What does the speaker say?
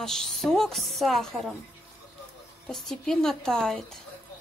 Наш сок с сахаром постепенно тает.